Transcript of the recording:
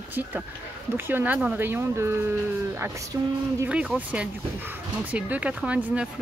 Petite. Donc il y en a dans le rayon de Action d'Ivry-Grand Ciel du coup. Donc c'est 2,99 €